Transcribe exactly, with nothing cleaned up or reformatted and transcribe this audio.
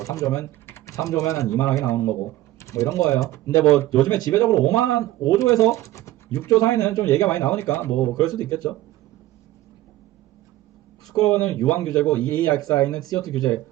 삼 조면 삼 조면 한 이만하게 나오는 거고 뭐 이런 거예요. 근데 뭐 요즘에 지배적으로 오만 오 조에서 육 조 사이는 좀 얘기가 많이 나오니까 뭐 그럴 수도 있겠죠. 스코어는 유황 규제고 이이엑스아이는 씨오투 규제.